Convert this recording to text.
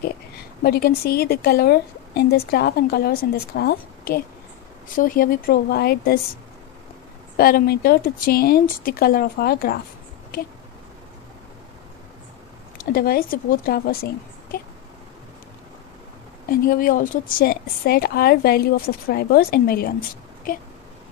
Okay, but you can see the color in this graph and colors in this graph. Okay, so here we provide this parameter to change the color of our graph. Okay, otherwise the both graph are same. Okay, and here we also set our value of subscribers in millions. Okay.